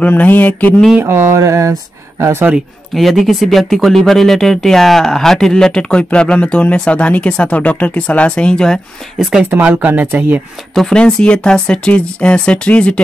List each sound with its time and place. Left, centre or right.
0.0 s mantra: left
1.0 s speech: right
2.9 s speech: centre
9.2 s speech: centre
9.8 s speech: right
10.9 s speech: centre